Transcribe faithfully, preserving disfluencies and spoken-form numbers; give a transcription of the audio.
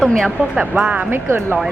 ตรงเนี้ยพวกแบบว่าไม่เกินร้อย